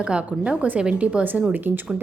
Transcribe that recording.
కాకుండా ఒక 70% ఉడికించుకుంటే.